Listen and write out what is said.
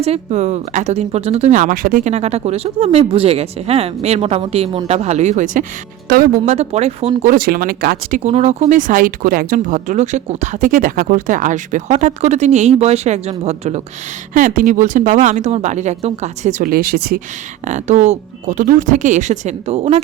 যে এতদিন পর্যন্ত তুমি আমার সাথেই কেনাকাটা করেছো, তো মেয়ে বুঝে গেছে। হ্যাঁ, মেয়ের মোটামুটি মনটা ভালোই হয়েছে। তবে বুম্বাদা পরে ফোন করেছিল, মানে কাজটি কোনো রকমে সাইড করে, একজন ভদ্রলোক সে কোথা থেকে দেখা করতে আসবে, হঠাৎ করে তিনি এই বয়সে একজন ভদ্রলোক, হ্যাঁ, তিনি বলছেন বাবা আমি তোমার বাড়ির একদম কাছে চলে এসেছি, তো কত দূর থেকে এসেছেন, তো ওনাকে।